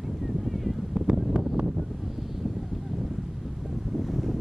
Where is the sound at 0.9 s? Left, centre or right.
Centre.